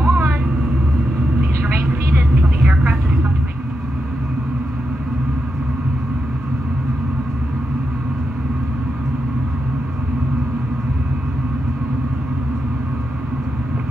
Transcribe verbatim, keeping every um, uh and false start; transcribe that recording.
On. Please remain seated until the aircraft has come to a